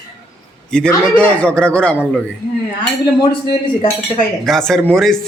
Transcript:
ঈদের মধ্যে ঝগড়া করে আমার লগে। হ্যাঁ, আমি বলে মরিচ লয়ে নিছি গাছের থেকে। গাছের মরিচ।